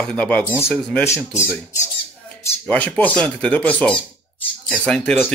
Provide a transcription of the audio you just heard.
Na bagunça, eles mexem em tudo aí. Eu acho importante, entendeu, pessoal? Essa interatividade.